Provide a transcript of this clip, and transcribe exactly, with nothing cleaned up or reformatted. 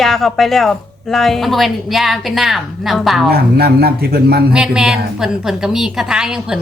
ยาเข้าไปแล้วไล่ มันบ่เป็นยาเป็นน้ำน้ำเปล่า น้ำน้ำน้ำที่เพิ่นมันให้ แม่นแม่น เป็นยา เพิ่นเพิ่นก็มีคาถาหยังเพิ่น.